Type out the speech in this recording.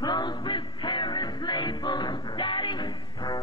Clothes with Paris labels, Daddy.